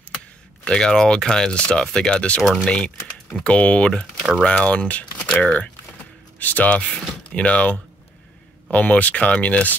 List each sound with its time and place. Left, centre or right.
0.7 s speech: centre